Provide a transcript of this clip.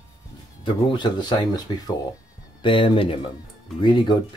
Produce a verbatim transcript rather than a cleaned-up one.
The rules are the same as before. Bare minimum. Really good.